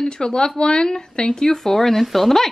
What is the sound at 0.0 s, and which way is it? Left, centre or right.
A woman's voice, left.